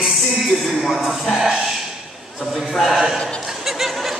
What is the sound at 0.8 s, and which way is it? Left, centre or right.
Speech, centre.